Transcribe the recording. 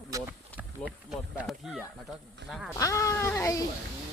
รถแบบที่อ่ะแล้วก็นั่ง ไป